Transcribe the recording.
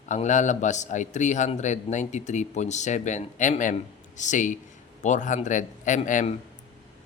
Ang lalabas ay 393.7 mm, say 400 mm.